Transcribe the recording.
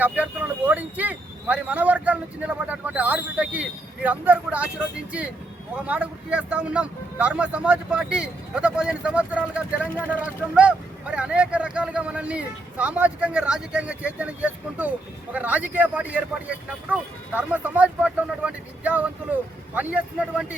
అభ్యర్థులను ఓడించి మరి మన వర్గాల నుంచి నిలబడ్డటువంటి ఆడబిడ్డకి మీరందరూ కూడా ఆశీర్వదించి ఒక మాట గుర్తు చేస్తా ఉన్నాం. ధర్మ సమాజ్ పార్టీ గత 15 సంవత్సరాలుగా తెలంగాణ రాష్ట్రంలో మరి అనేక రకాలుగా మనల్ని సామాజికంగా రాజకీయంగా చైతన్యం చేసుకుంటూ ఒక రాజకీయ పార్టీ ఏర్పాటు చేసినప్పుడు ధర్మ సమాజ్ పార్టీలో ఉన్నటువంటి విద్యావంతులు పనిచేస్తున్నటువంటి.